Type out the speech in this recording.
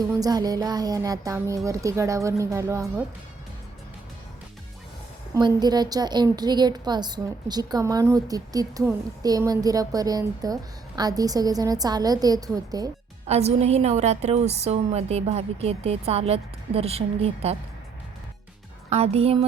घेऊन झालेलं आहे आणि आता आम्ही वरती गडावर निघालो आहोत. मंदिराच्या एंट्री गेटपासून जी कमान होती तिथून ते मंदिरापर्यंत आधी सगळेजण चालत येत होते. अजूनही नवरात्र उत्सवमध्ये भाविक येथे चालत दर्शन घेतात. आधी हे.